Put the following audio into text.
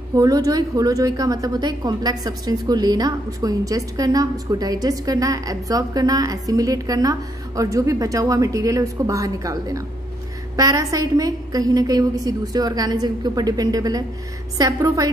Holozoic, holozoic का मतलब होता है कॉम्प्लेक्स सब्सटेंस को लेना, उसको इंजेस्ट करना, उसको डाइजेस्ट करना, एब्जॉर्ब करना, एसिमिलेट करना और जो भी बचा हुआ मटेरियल है उसको बाहर निकाल देना। पैरासाइट में कहीं ना कहीं वो किसी दूसरे ऑर्गेनिज्म के ऊपर डिपेंडेबल है। सेप्रोफाइट।